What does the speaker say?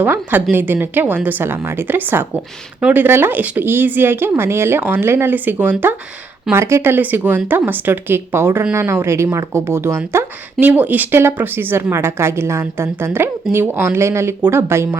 ಅಥವಾ 15 ದಿನಕ್ಕೆ ಒಂದು ಸಲ ಮಾಡಿದರೆ ಸಾಕು. ನೋಡಿದ್ರಲ್ಲ, ಎಷ್ಟು ಈಸಿಯಾಗಿ ಮನೆಯಲ್ಲೇ ಆನ್ಲೈನಲ್ಲಿ ಸಿಗುವಂಥ, ಮಾರ್ಕೆಟಲ್ಲಿ ಸಿಗುವಂಥ ಮಸ್ಟರ್ಡ್ ಕೇಕ್ ಪೌಡ್ರನ್ನ ನಾವು ರೆಡಿ ಮಾಡ್ಕೋಬೋದು ಅಂತ. ನೀವು ಇಷ್ಟೆಲ್ಲ ಪ್ರೊಸೀಜರ್ ಮಾಡೋಕ್ಕಾಗಿಲ್ಲ ಅಂತಂತಂದರೆ ನೀವು ಆನ್ಲೈನಲ್ಲಿ ಕೂಡ ಬೈ.